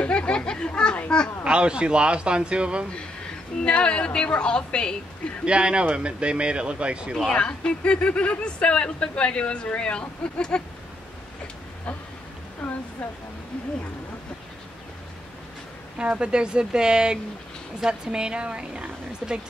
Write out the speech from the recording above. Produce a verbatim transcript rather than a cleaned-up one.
Oh my God. Oh, she lost on two of them? No, it, they were all fake. Yeah, I know, but they made it look like she lost. Yeah. So it looked like it was real. Oh, that's so funny. Uh, but there's a big, is that tomato right? Yeah, there's a big